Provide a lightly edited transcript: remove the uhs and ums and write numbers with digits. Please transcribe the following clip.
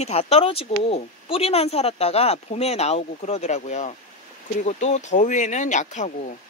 다 떨어지고 뿌리만 살았다가 봄에 나오고 그러더라고요. 그리고 또 더위에는 약하고.